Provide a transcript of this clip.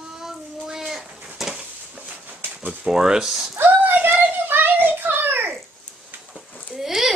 With Boris. Oh, I got a new Miley card! Ooh.